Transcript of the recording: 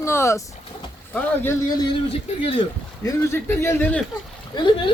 Aa geldi geldi, yeni böcekler geliyor. Yeni böcekler geldi Elif. Elif Elif.